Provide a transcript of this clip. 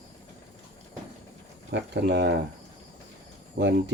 พัฒนา วัน